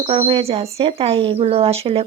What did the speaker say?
হয়ে যাচ্ছে, তাই এগুলো আসলে।